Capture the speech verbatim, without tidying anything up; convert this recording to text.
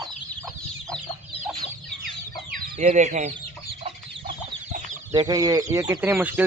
ये देखें देखें ये ये कितनी मुश्किल।